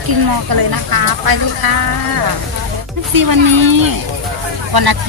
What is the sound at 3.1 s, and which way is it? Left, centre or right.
Speech, right.